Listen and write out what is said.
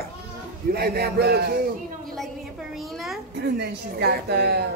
You like the umbrella too? You like Vampirina? And then she's got the